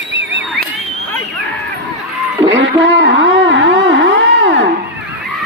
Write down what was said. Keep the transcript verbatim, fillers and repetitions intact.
కేక, ఆ, ఆ, ఆ.